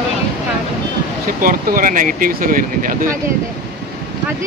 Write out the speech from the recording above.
കാരണം. പക്ഷെ പുറത്ത് കുറേ നെഗറ്റീവ്സ് ഒക്കെ വരുന്നില്ലേ അത്? അതെ അതെ, അത്.